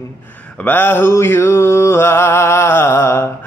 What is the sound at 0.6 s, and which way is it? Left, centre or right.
Mantra, left.